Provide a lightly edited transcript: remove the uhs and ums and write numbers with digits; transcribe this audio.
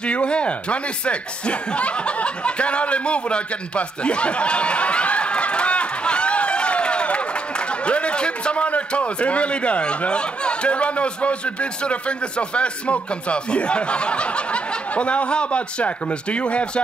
do you have? 26. Can't hardly move without getting busted. Really keeps them on their toes, boy. It really does, huh? They run those rosary beads through their fingers so fast, smoke comes off them. Yeah. Well, now, how about sacraments? Do you have sacraments?